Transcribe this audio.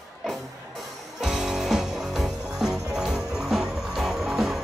(no speech)